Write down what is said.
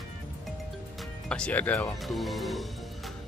Masih ada waktu.